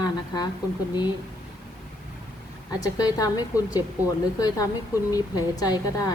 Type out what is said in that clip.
นะคะ คนคนนี้ อาจจะเคยทำให้คุณเจ็บปวด หรือเคยทำให้คุณมีแผลใจก็ได้